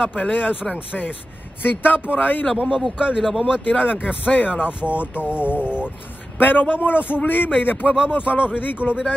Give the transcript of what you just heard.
Pelea al francés. Si está por ahí, la vamos a buscar y la vamos a tirar, aunque sea la foto. Pero vamos a lo sublime y después vamos a lo ridículo. Mira.